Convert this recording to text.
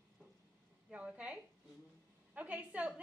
Y'all okay? Mm-hmm. Okay, so.